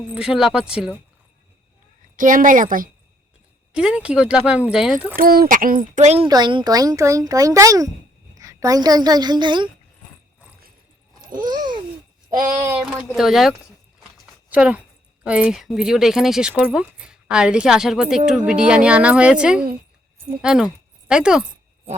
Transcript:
ভীষণ লাফাচ্ছিল। কিরম ভাই লাফাই? কি জানি কি করতে লাফায়, আমি জানি না তো। টুং টাং টুইং টুইং টুইং টুইং টুইং টুইং টুইং টুইং টুইং টুইং টুইং। এর মধ্যে। তো যাই হোক, চলো ওই ভিডিওটা এখানেই শেষ করব। আর এদিকে আসার পথে একটু বিরিয়ানি আনা হয়েছে, কেন তাই তো।